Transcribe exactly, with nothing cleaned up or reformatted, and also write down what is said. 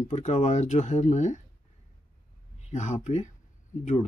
Jumper का wire जो है मैं यहाँ पे जोड़।